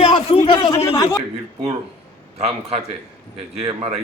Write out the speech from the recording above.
આપ શું કહેશો સ્વામીજી? વીરપુર ધામ ખાતે કે જે અમારા